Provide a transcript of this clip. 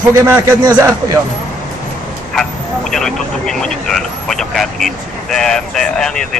Fog emelkedni az árfolyam? Hát ugyanúgy tudtuk, mint mondjuk ön, vagy akárki, de elnézést.